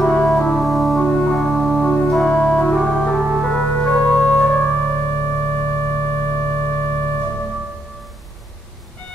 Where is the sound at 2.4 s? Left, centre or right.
Centre.